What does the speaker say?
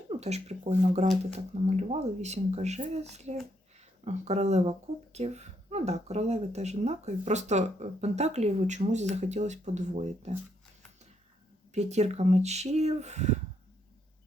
Ну, теж прикольно, грати так намалювали. Вісімка жезлів, королева кубків. Ну так, да, королеви теж однакові. Просто пентакліву чомусь захотілося подвоїти. П'ятірка мечів.